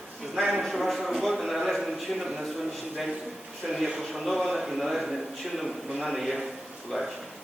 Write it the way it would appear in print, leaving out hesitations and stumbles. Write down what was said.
Знаємо, що ваша робота належним чином на сьогоднішній день ще не є пошанована і належним чином вона не є оплачена.